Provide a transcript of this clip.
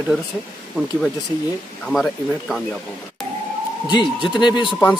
हैं, उनकी वजह से ये हमारा इवेंट कामयाब होगा। जी, जितने भी स्पॉन्सर।